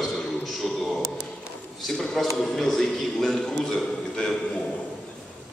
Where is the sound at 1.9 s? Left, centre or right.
Centre.